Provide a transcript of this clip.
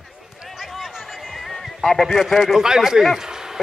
Aber Bierzelt ist Reines Ding.